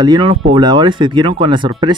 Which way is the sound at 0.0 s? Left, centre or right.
Centre.